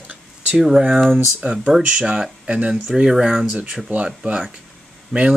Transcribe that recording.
2 rounds of birdshot, and then 3 rounds of triple-aught buck, mainly.